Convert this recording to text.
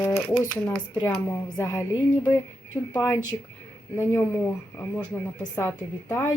Ось у нас прямо взагалі ніби тюльпанчик. На ньому можна написати "Вітаю".